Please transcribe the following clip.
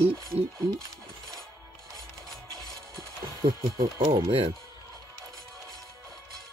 Oh, man.